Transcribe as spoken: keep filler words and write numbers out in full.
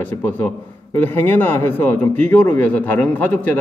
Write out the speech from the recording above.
싶어서 그래서 행여나 해서 좀 비교를 위해서 다른 가족재단.